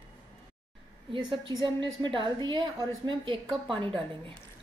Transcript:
ये सब चीज़ें हमने इसमें डाल दी है और इसमें हम 1 कप पानी डालेंगे।